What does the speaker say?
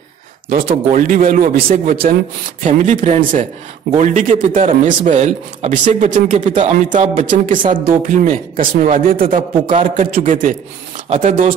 दोस्तों, गोल्डी बहल Abhishek Bachchan family friends है। गोल्डी के पिता रमेश बहल अभिषेक बच्चन के पिता अमिताभ बच्चन के साथ दो फिल्में कस्मे वादे तथा पुकार कर चुके थे। अतः दोस्तों।